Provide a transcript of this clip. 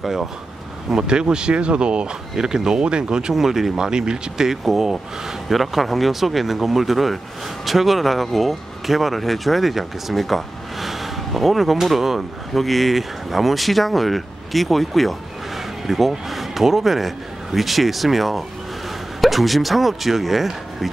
뭐 대구시에서도 이렇게 노후된 건축물들이 많이 밀집되어 있고 열악한 환경 속에 있는 건물들을 철거를 하고 개발을 해줘야 되지 않겠습니까? 오늘 건물은 여기 남원시장을 끼고 있고요. 그리고 도로변에 위치해 있으며 중심 상업지역에